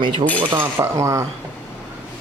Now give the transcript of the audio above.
Vou botar uma.